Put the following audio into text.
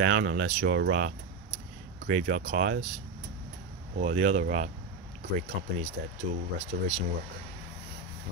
Down unless you're Graveyard Carz or the other great companies that do restoration work.